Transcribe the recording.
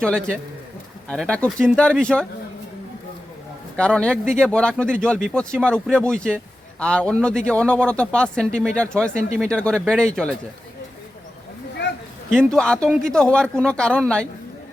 চলেছে। আর এটা খুব চিন্তার বিষয়, কারণ একদিকে বরাক নদীর জল বিপদসীমার উপরে বইছে, আর অন্যদিকে অনবরত 5 সেন্টিমিটার 6 সেন্টিমিটার করে বেড়েই চলেছে। কিন্তু আতঙ্কিত হওয়ার কোনো কারণ নাই।